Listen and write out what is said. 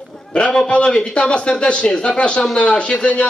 Brawo panowie, witam was serdecznie. Zapraszam na siedzenia.